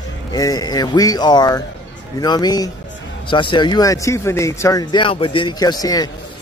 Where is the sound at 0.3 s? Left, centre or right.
Centre.